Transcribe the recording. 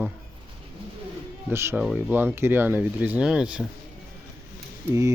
Дешевої. Бланки реально відрізняються. І